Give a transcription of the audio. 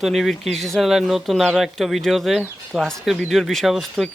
তো নিবিড় কৃষি চ্যানেলের নতুন আরও একটা ভিডিওতে। তো আজকের ভিডিওর বিষয়বস্তু।